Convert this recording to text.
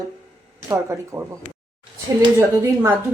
তরকারি করব। ছেলে যতদিন মাধ্যমিক।